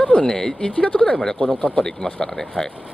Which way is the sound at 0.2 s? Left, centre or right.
Centre.